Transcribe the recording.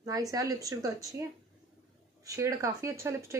Nice यार, lipstick तो अच्छी है, शेड काफ़ी अच्छा लिपस्टिक।